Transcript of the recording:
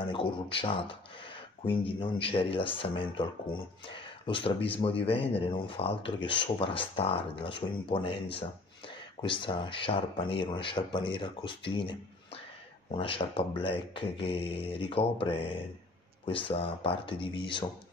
Corrucciata, quindi non c'è rilassamento alcuno. Lo strabismo di Venere non fa altro che sovrastare della sua imponenza questa sciarpa nera, una sciarpa nera a costine, una sciarpa black che ricopre questa parte di viso.